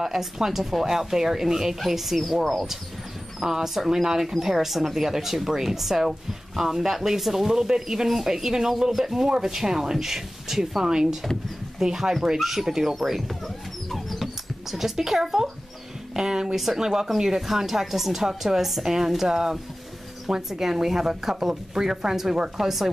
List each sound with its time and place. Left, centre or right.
0.0 s speech: centre
3.3 s speech: centre
10.9 s speech: right
11.8 s speech: centre
13.8 s dog: centre
14.7 s speech: centre
16.2 s speech: right
16.5 s speech: centre
16.8 s speech: centre